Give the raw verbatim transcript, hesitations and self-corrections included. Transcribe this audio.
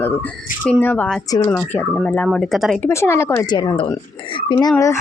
പിന്നെ വാച്ചുകൾ നോക്കി, അതിനുമെല്ലാം ഒടുക്കത്തെ റേറ്റ്, പക്ഷേ നല്ല ക്വാളിറ്റി ആയിരുന്നു തോന്നുന്നു. പിന്നെ ഞങ്ങൾ.